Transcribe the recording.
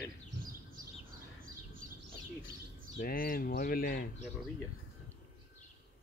Aquí. Ven, muévele. De rodillas.